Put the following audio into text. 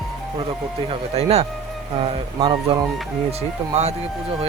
ওটা তো করতেই হবে, তাই না? মানব জন্ম নিয়েছি। তো মা এদিকে পুজো হয়ে।